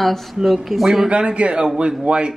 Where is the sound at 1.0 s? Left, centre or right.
Right.